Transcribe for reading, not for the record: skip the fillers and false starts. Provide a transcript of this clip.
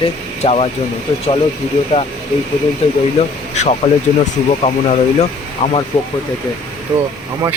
যাওয়ার জন্য। তো চলো, ভিডিওটা এই পর্যন্তই রইল। সকলের জন্য শুভকামনা রইল আমার পক্ষ থেকে। তো আমার।